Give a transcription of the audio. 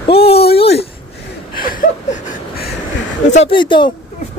¡Uy, uy! ¡Un sapito!